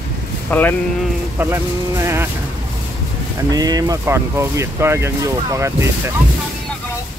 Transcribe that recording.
ตะเลน ตะเลนนะฮะ อันนี้เมื่อก่อนโควิดก็ยังอยู่ปกติแต่